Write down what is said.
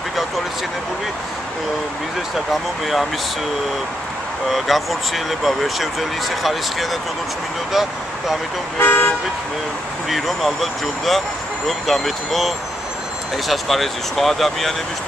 გათვალისწინებული. მიზეზთა გამო მე ამის განხორციელება ვერ შევძელი ისე ხარისხიანად, როგორც მინდოდა და ამიტომ დღესდღეობით მე ვთვლი, რომ ალბათ ჯობდა, რომ დამეთმო ეს ასპარეზი სხვა ადამიანებისთვის.